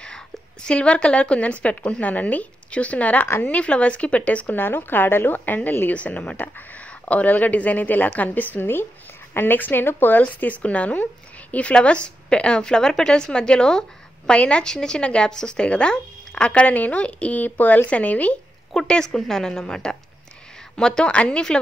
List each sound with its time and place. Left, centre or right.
0.7 s a woman's voice: centre
4.6 s a woman's voice: left
5.9 s a woman's voice: left
18.9 s a woman's voice: centre